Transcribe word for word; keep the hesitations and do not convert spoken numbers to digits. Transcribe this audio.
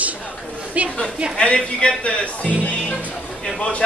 Yeah, yeah. And if you get the C D in both.